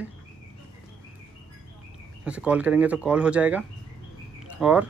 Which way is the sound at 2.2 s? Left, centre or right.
Centre.